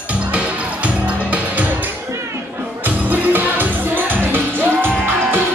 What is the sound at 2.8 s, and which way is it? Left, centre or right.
Music, right.